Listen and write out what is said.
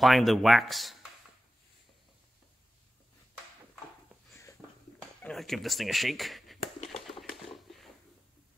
Applying the wax. Give this thing a shake.